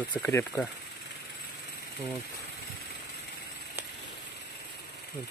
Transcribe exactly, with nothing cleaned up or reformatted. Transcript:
Крепко. Вот.